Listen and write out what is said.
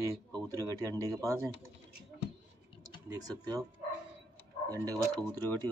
ये कबूतरी बैठी अंडे के पास है, देख सकते हो आप, अंडे के पास कबूतरी बैठी।